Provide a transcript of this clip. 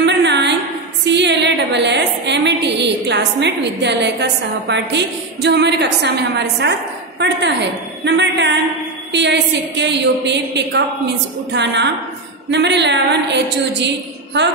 Number 9 CLASSMATE classmate विद्यालय का सहपाठी जो हमारी कक्षा में हमारे साथ पढ़ता है। Number 10 PICKUP pickup means उठाना। Number 11 HUG hug।